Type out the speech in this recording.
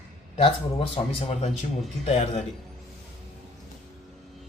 त्याचबरोबर स्वामी समर्थांची मूर्ती तयार झाली.